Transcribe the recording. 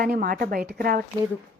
కానీ మాట బయటకు రావట్లేదు.